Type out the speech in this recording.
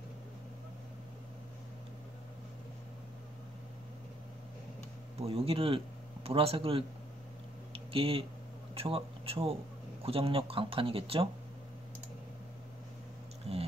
뭐 여기를 보라색을 초고장력 강판이겠죠? 예.